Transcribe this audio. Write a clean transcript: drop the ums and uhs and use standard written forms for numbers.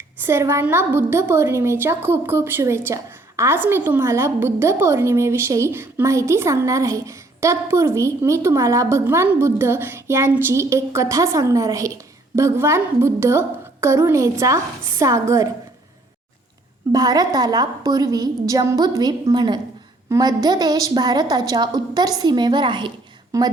सर्वांना बुद्ध पौर्णिमेच्या खूप खूप शुभेच्छा. आज मी तुम्हाला बुद्ध पौर्णिमेविषयी माहिती सांगणार आहे. तत्पूर्वी मी तुम्हाला भगवान बुद्ध यांची एक कथा सांगणार आहे. भगवान बुद्ध करुणेचा सागर. भारताला पूर्वी जम्बूद्वीप म्हणत. मध्य देश भारताच्या उत्तर सीमेवर आहे.